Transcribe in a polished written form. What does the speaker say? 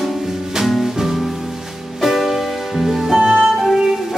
Loving.